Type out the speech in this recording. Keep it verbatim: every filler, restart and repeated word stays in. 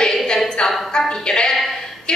Gente ha iniziato a capire che